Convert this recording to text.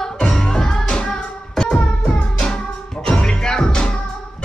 O complicar.